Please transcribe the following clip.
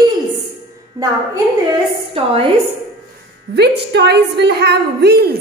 Wheels. Now in this toys, which toys will have wheels?